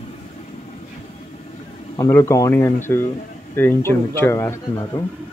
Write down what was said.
అందులోకి ఆనియన్స్, వేయించిన మిర్చి వేస్తున్నారు.